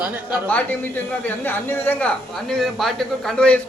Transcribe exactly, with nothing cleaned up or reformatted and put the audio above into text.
Party meeting అన్ని అన్ని విధంగా అన్ని విధంగా పార్టీకు కండువా వేసుకు.